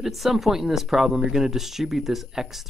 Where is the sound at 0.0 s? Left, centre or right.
Centre.